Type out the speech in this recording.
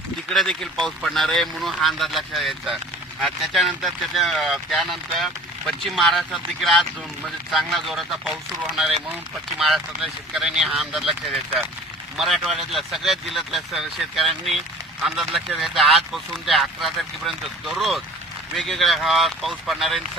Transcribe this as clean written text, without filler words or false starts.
तिकडे देखील पाऊस पडणार आहे, म्हणून हा अंदाज लक्षात घ्यायचा. त्यानंतर पश्चिम महाराष्ट्रात देखील आज म्हणजे चांगला जोराचा पाऊस सुरू होणार आहे, म्हणून पश्चिम महाराष्ट्रातल्या शेतकऱ्यांनी हा अंदाज लक्षात घ्यायचा. मराठवाड्यातल्या सगळ्याच जिल्ह्यातल्या शेतकऱ्यांनी अंदाज लक्षात घ्यायचा. आजपासून ते 11 तारखेपर्यंत दररोज वेगवेगळ्या गावात पाऊस पडणार आहे.